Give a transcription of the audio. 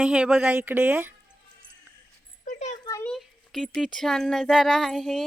हे बघा इकडे किती छान नजारा आहे.